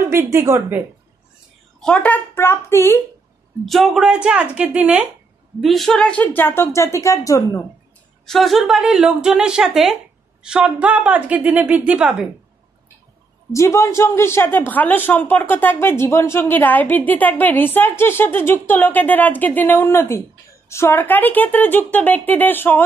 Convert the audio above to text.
বৃদ্ধি ঘটবে। হঠাৎ প্রাপ্তি যোগ রয়েছে আজকের দিনে বৃষরাশির জাতক জাতিকার জন্য। শ্বশুরবাড়ির লোকজনের সাথে সদ্ভাব আজকের দিনে বৃদ্ধি পাবে। জীবনসঙ্গীর সাথে ভালো সম্পর্ক থাকবে, জীবনসঙ্গীর আয় বৃদ্ধি থাকবে। রিসার্চের সাথে যুক্ত লোকেদের আজকের দিনে উন্নতি। সরকারি ক্ষেত্রে যুক্ত ব্যক্তিদের সহজ।